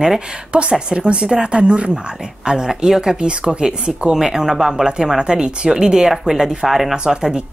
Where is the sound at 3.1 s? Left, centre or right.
Right.